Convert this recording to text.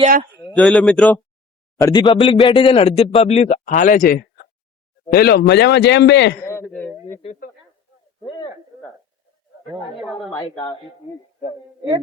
ગયા. જોઈ લો મિત્રો, અડધી પબ્લિક બેઠી છે ને અડધી પબ્લિક હાલે છે. જોઈ લો, મજામાં જેમ બે.